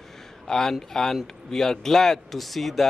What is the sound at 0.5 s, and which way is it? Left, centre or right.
Speech, centre.